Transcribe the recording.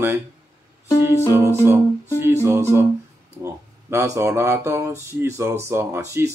呢，西嗦嗦，西嗦嗦，哦，拉嗦拉哆，西嗦嗦啊，西。